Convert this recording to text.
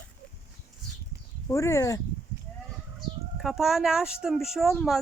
Buraya. Kapağını açtım, bir şey olmaz.